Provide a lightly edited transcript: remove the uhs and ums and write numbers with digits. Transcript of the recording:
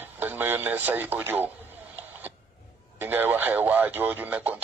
Dañ ma yónnee say audio yi ngay waxee waa jooju nekkoon.